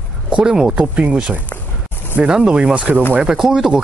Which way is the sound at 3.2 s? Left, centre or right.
Centre.